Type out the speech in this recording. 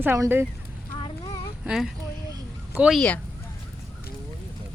Sound? കോഴിയാ?